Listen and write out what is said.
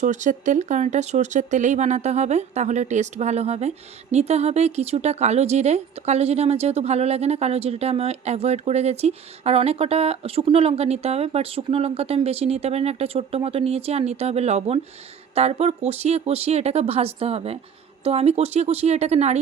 সর্ষের তেল, কারণ এটা সর্ষের তেলেই বানাতে হবে, তাহলে টেস্ট ভালো হবে। নিতে হবে কিছুটা কালো জিরে। তো কালো জিরে আমার যেহেতু ভালো লাগে না, কালো জিরেটা আমি অ্যাভয়েড করে গেছি। আর অনেক কটা শুকনো লঙ্কা নিতে হবে, বাট শুকনো লঙ্কা তো আমি বেশি নিতে পারি না, একটা ছোট্ট মতো নিয়েছি। আর নিতে হবে লবণ। তারপর কষিয়ে কষিয়ে এটাকে ভাজতে হবে। তো আমি কষিয়ে কষিয়ে এটাকে নাড়িয়ে।